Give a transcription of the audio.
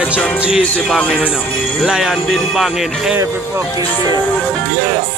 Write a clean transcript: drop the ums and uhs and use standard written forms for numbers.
Chuck Jeezy banging, you know. Lion been banging every fucking day. Yeah.